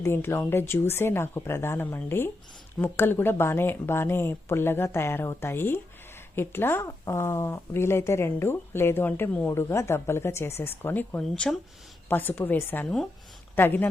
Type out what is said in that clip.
దీంట్లో ఉండే జ్యూసే నాకు ప్రధానమండి. ముక్కలు కూడా బాగానే బాగానే పుల్లగా తయారవుతాయి. ఇట్లా వీలైతే 2, లేదు అంటే 3గా దబ్బలుగా చేసేసుకొని కొంచెం పసుపు వేశాను. తగిన.